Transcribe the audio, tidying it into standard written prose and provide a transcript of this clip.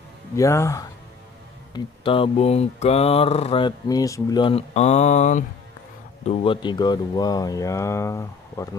Ya, kita bongkar Redmi 9A 232 ya, warna.